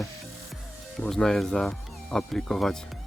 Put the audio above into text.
Można je zaaplikować.